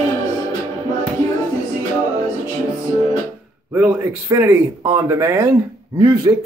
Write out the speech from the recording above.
Little Xfinity on demand music.